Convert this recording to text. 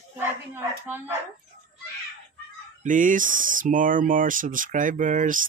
Subscribing our channel. Please, more subscribers.